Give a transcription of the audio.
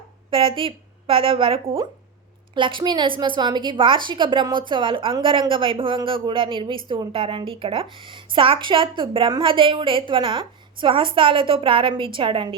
ప్రతిపద వరకు లక్ష్మీ నరసింహస్వామికి వార్షిక బ్రహ్మోత్సవాలు అంగరంగ వైభవంగా కూడా నిర్వహిస్తూ ఉంటారండి. ఇక్కడ సాక్షాత్తు బ్రహ్మదేవుడే తన స్వహస్తాలతో ప్రారంభించాడండి.